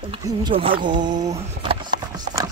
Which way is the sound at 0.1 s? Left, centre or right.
Centre.